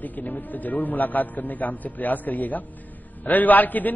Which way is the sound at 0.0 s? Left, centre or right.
Left.